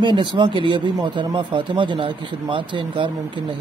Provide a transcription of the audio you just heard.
निस्वां के लिए भी मोहतरमा फ़ातिमा जिन्ना की खिदमात से इनकार मुमकिन नहीं।